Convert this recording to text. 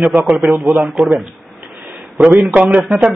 প্রকল্পের উদ্বোধন করবেন। প্রবীণ কংগ্রেস নেতা।